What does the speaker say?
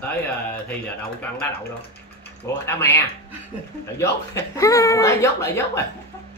Tới thi là đâu cho ăn đá đậu đâu. Ủa đá me. Lại dốt. Lại dốt lại dốt rồi.